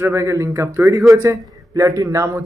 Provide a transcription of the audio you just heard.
ব্যাকের link up তৈরি হয়েছে। প্লেয়ারটির নাম।